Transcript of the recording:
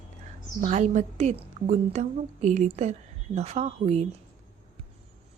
मालमत्तेत गुंतवणूक केली तर नफा होईल.